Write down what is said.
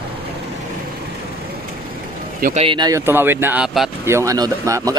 Yung kanina, yung tumawid na apat, yung ano, mag